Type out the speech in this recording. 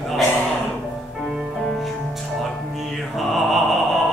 Love, you taught me how.